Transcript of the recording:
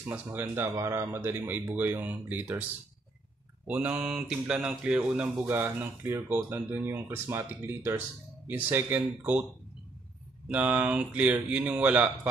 Mas maganda para madali maibuga yung glitters. Unang timpla ng clear, unang buga ng clear coat, nandun yung prismatic glitters. Yung second coat ng clear, yun yung wala.